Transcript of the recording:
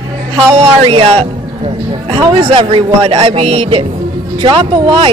How are you? How is everyone? I mean, drop a line.